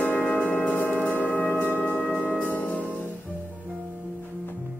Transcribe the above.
(no speech)